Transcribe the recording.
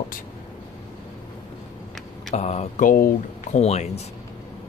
Gold coins.